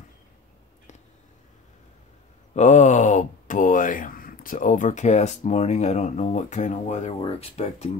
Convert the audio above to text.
Oh boy, it's an overcast morning. I don't know what kind of weather we're expecting.